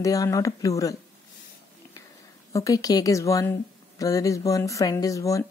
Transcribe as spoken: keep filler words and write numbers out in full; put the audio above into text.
They are not a plural. Okay, cake is one, brother is one, friend is one.